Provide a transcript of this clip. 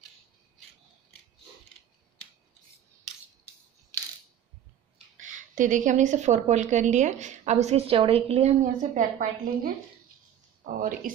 तो देखिए हमने इसे 4 फोल्ड कर लिया। अब इसकी चौड़ाई के लिए हम यहाँ से बैक पार्ट लेंगे और इस।